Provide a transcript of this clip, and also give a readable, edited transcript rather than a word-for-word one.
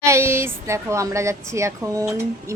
Guys দেখো আমরা যাচ্ছি এখন।